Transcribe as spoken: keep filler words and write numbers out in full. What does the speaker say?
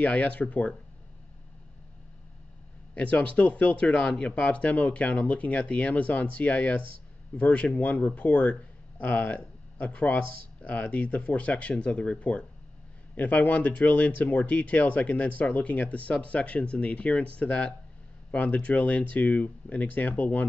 I S report. And so I'm still filtered on you know, Bob's demo account. I'm looking at the Amazon C I S version one report uh, across uh, the, the four sections of the report. And if I wanted to drill into more details, I can then start looking at the subsections and the adherence to that. If I wanted to drill into an example one.